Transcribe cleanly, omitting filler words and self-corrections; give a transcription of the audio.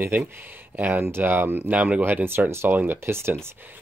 Anything. And now I'm going to go ahead and start installing the pistons.